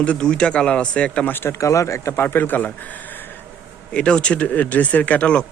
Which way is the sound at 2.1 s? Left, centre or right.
Left.